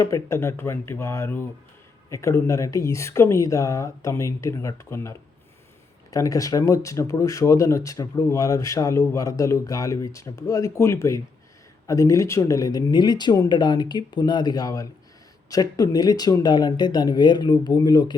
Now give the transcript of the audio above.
పెట్టనటువంటి వారు ఎక్కడున్నారంటే ఇసుక మీద తమ ఇంటిని కట్టుకున్నారు. కనుక శ్రమ వచ్చినప్పుడు, శోధన వచ్చినప్పుడు, వర్షాలు, వరదలు, గాలి వీచినప్పుడు అది కూలిపోయింది, అది నిలిచి ఉండలేదు. నిలిచి ఉండడానికి పునాది కావాలి. చెట్టు నిలిచి ఉండాలంటే దాని వేర్లు భూమిలోకి.